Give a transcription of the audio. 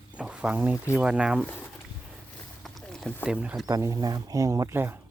ฝั่งนี้ที่ว่าน้ำ เต็มๆนะครับ ตอนนี้น้ำแห้งหมดแล้ว